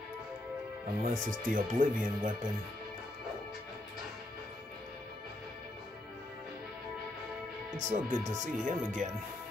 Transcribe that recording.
Unless it's the Oblivion weapon. It's so good to see him again.